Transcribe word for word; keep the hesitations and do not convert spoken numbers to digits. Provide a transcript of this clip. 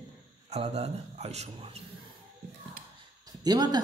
আলাদা আলাদা আইসোমার। এবার।